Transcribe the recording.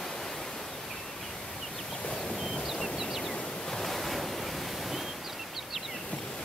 (no speech)